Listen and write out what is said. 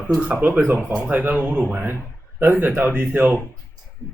คือขับรถไปส่งของใครก็รู้ถูกไหมแล้วถ้าเกิดจะเอา detail